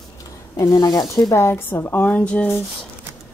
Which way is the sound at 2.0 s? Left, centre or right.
Centre.